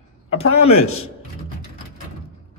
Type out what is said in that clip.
I promise.